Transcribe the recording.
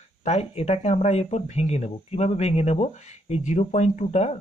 তাই এটাকে আমরা এরপর ভেঙে নেব। কিভাবে ভেঙে নেব? এই 0.2টা।